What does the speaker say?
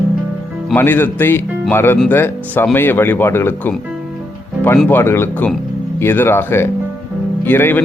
மனிதத்தை மறந்த சமய வழிபாடுகளுக்கும் பண்பாடுகளுக்கும் எதிராக இறைவன்.